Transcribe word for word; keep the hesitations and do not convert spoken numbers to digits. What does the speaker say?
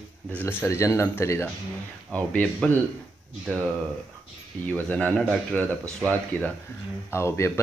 د زړه surgeon له هم تللې ده، او بیا بل د یوه زنانه ډاکټره ده په سوات کې ده، او بیا بل.